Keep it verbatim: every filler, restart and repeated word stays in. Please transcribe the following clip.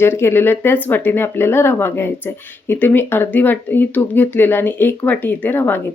केलेलं आहे त्याच वाटीने आपल्याला रवा घ्यायचा आहे. इथे मी अर्धी वाटी तूप घेतलेलं आणि एक वाटी इथे रवा घेतला.